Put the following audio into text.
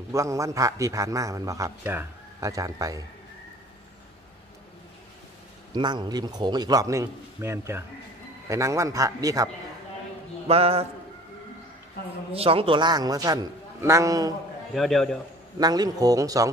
วันพระที่ผ่านมาแม่นบ่ครับ จ้า อาจารย์ไป นั่งริมโขงอีกรอบหนึ่ง แม่นจ้า ไปนั่งวันพระดีครับ ว่าสองตัวล่างว่าซั่น นั่ง เดี๋ยว เดี๋ยว เดี๋ยว นั่งริมโขงสอง